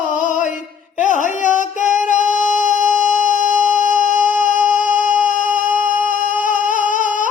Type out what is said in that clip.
એ હૈયા કરા.